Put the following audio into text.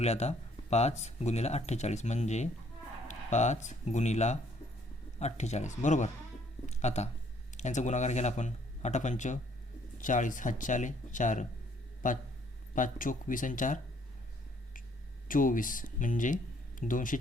आता 5 गुणिला 48 म्हणजे 5 गुणिला 48, बरोबर. आता यांचा गुणाकार केला आपण, 8 पंच 40, हातचे आले 4, 5 5 चोक 20 आणि 4 24, म्हणजे 200.